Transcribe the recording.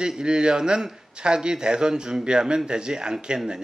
1년은 차기 대선 준비하면 되지 않겠느냐.